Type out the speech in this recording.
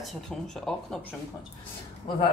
Ja tu muszę okno przymknąć, bo zaraz.